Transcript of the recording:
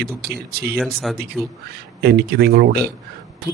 ഇതൊക്കെ ചെയ്യാൻ സാധിക്കൂ. എനിക്ക് നിങ്ങളോട്.